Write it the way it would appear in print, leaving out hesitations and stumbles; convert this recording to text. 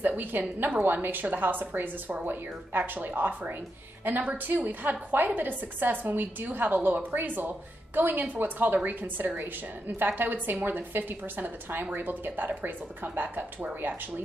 That we can, number one, make sure the house appraises for what you're actually offering. And number two, we've had quite a bit of success when we do have a low appraisal going in for what's called a reconsideration. In fact, I would say more than 50% of the time we're able to get that appraisal to come back up to where we actually